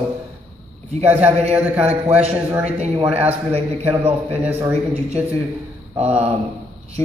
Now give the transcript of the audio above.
If you guys have any other kind of questions or anything you want to ask related to kettlebell fitness or even jiu-jitsu, shoot